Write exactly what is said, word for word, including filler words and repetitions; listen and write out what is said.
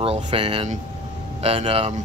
Fan, and um,